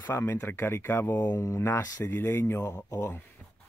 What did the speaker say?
Fa, mentre caricavo un asse di legno, ho